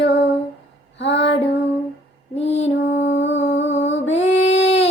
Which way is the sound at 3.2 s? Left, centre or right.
Left.